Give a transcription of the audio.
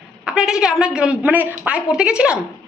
আপনার কাছে কি আপনার মানে পায়ে পড়তে গেছিলাম?